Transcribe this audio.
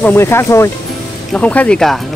Vào 10 khác thôi, nó không khác gì cả.